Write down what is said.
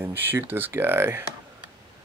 And shoot this guy.